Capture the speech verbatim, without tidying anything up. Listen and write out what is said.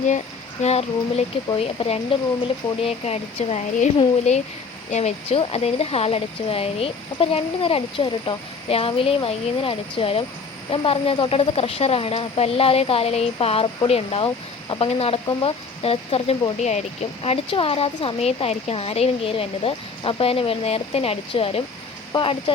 ഞാൻ റൂമിലേക്ക് പോയി. അപ്പോൾ രണ്ട് റൂമിൽ പൊടിയൊക്കെ അടിച്ച് വാരി ഒരു മൂലയിൽ ഞാൻ വെച്ചു. അത് കഴിഞ്ഞിട്ട് ഹാളടിച്ച് വാരി. അപ്പോൾ രണ്ട് നേരം അടിച്ചു വാരും കേട്ടോ, രാവിലെയും വൈകുന്നേരം അടിച്ചു വാരും. ഞാൻ പറഞ്ഞ തൊട്ടടുത്ത് ക്രഷറാണ്. അപ്പോൾ എല്ലാവരുടെയും കാലിൽ ഈ പാറപ്പൊടി ഉണ്ടാവും. അപ്പോൾ അങ്ങനെ നടക്കുമ്പോൾ നിലത്തുറച്ചും പൊടിയായിരിക്കും. അടിച്ചു വാരാത്ത സമയത്തായിരിക്കും ആരെങ്കിലും കയറി വരുന്നത്. അപ്പോൾ തന്നെ നേരത്തെ തന്നെ അടിച്ചു വാരും. അപ്പോൾ അടിച്ചു.